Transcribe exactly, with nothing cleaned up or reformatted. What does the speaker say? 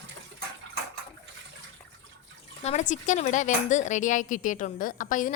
നമ്മുടെ ചിക്കൻ ഇവിടെ വെന്ത് റെഡിയായി കിട്ടിയിട്ടുണ്ട്. അപ്പോൾ ഇതിന്.